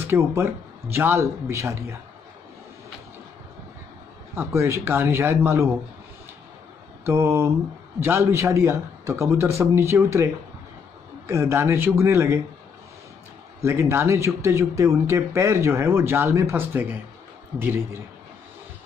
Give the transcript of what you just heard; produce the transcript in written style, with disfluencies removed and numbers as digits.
उसके ऊपर जाल बिछा दिया। आपको ये कहानी शायद मालूम हो। तो जाल बिछा दिया तो कबूतर सब नीचे उतरे, दाने चुगने लगे, लेकिन दाने चुगते चुगते उनके पैर जो है वो जाल में फंसते गए धीरे धीरे।